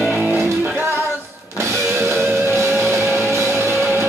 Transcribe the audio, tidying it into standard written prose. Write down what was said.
Gas.